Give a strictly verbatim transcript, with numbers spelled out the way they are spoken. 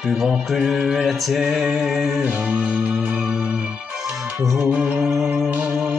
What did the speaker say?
Plus grand que la terre. Oh.